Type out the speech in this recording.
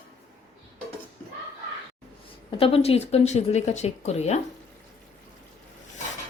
आता आपण चिकन शिजले का चेक करूया.